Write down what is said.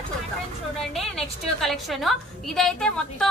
చూడండి next collection. ఇదైతే మొత్తం.